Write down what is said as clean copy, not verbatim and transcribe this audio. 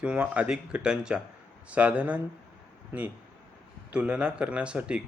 किंवा अधिक गटांच्या साधनांनी तुलना करण्यासाठी.